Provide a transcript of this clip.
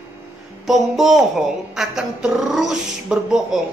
Pembohong akan terus berbohong.